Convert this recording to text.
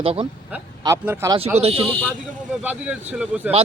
তখন? হ্যাঁ? আপনার খালাসি কোথায় ছিল? বাদিকে ছিল বসে।